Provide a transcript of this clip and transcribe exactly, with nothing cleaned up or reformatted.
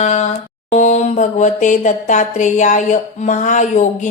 ओम भगवते दत्तात्रेयाय महायोगी.